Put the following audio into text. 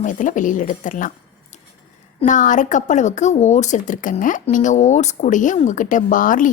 சமயத்தில் வெளியில் எடுத்துடலாம். நான் அரை கப் அளவுக்கு ஓட்ஸ் எடுத்துருக்கேங்க. நீங்கள் ஓட்ஸ் கூடயே உங்ககிட்ட பார்லி